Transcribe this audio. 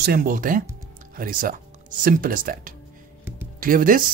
उसे हम बोलते हैं harissa. Simple as that. Clear with this?